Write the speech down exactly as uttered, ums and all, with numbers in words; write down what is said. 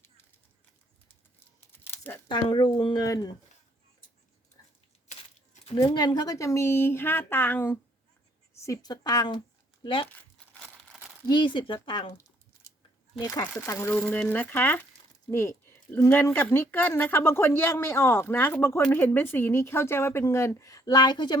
สตังรูเงิน เนื้อเงินเขาก็จะมีห้าตังค์ สิบสตังค์และ ยี่สิบสตังค์ นี่ค่ะ สตังค์รูเงินนะคะ นี่เงินกับนิกเกิลนะคะ บางคนแยกไม่ออกนะ บางคนเห็นเป็นสีนี้เข้าใจว่าเป็นเงิน ลายเขาจะ